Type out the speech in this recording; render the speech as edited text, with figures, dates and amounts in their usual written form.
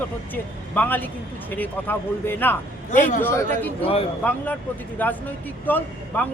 হচ্ছে, বাঙালি কিন্তু ছেড়ে কথা বলবে না। এই বিষয়টা কিন্তু বাংলার প্রতিটি রাজনৈতিক দল, বাংলা।